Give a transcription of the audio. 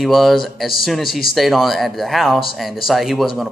He was, as soon as he stayed on at the house and decided he wasn't going to